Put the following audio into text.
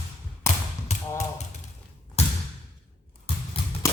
아.